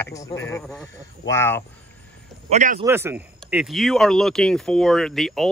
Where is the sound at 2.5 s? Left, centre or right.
Right.